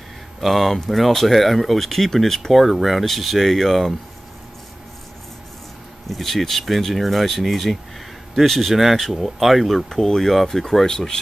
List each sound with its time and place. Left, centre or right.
0.4 s speech: centre
6.0 s speech: centre
9.9 s speech: centre
10.9 s speech: left